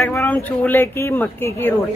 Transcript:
एक बार हम चूल्हे की मक्की की रोटी।